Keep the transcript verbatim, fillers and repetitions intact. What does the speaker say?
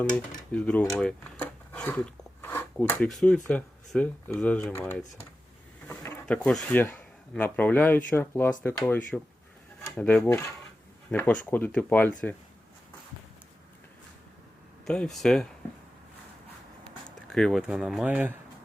І з другої. Що тут кут фіксується, все зажимається. Також є направляюча пластикова, щоб, не дай Бог, не пошкодити пальці. Та й все. Такий от вона має.